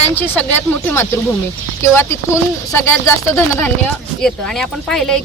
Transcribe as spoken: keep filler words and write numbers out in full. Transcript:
त्यांची सगळ्यात मोठी मातृभूमी किंवा तिथून सगळ्यात जास्त धनधान्य येतं आणि आपण पाहिलंय.